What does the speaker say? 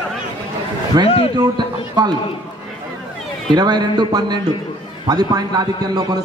22-12, 22-12, 10 పాయింట్ల ఆధిక్యంలో.